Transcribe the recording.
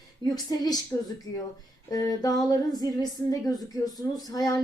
Yükseliş gözüküyor. Dağların zirvesinde gözüküyorsunuz.